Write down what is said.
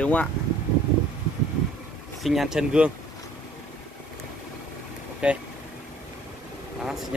Đúng không ạ? Xi nhan chân gương. Ok. Đó, xi.